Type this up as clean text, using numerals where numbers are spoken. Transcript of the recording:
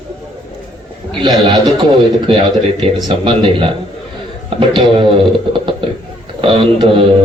ಇಲ್ಲ ಇಲ್ಲ, ಅದಕ್ಕೂ ಇದಕ್ಕೂ ಯಾವುದೇ ರೀತಿಯ ಸಂಬಂಧ ಇಲ್ಲ. ಬಟ್ ಒಂದು.